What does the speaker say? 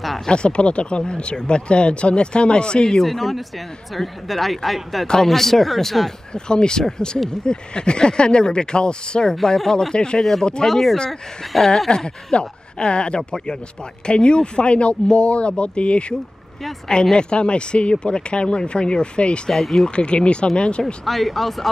That. That's a political answer. But so next time I see you, it's an honest answer that I hadn't call me sir. Heard that. Call me sir. That's good. I never been called sir by a politician in about 10 years. Sir. No, I don't put you on the spot. Can you find out more about the issue? And Yes, I can. Next time I see you, put a camera in front of your face that you could give me some answers? I'll